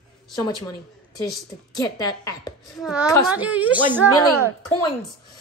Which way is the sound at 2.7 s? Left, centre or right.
Centre.